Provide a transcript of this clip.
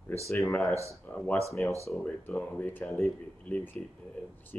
Receive my voicemail, so we can leave.